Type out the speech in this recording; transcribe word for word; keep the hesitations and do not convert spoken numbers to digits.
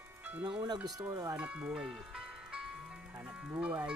Unang-una gusto ko hanap buhay eh. Hanap buhay.